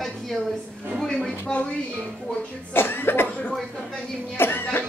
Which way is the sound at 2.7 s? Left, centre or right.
Left.